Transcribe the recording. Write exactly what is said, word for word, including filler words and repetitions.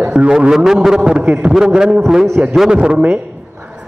Lo, lo nombro porque tuvieron gran influencia. Yo me formé.